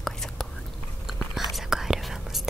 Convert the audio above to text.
Coisa boa. Mas agora vamos.